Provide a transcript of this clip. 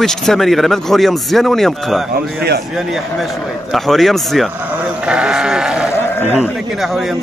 Cek ttaman yeɣla, ma deg uḥuri ameẓyan niɣ ameqqran? Ameẓyan yeḥma cwiya. Aḥuri ameẓyan. Aḥuri ameqqran cwiya. Walakin aḥuri.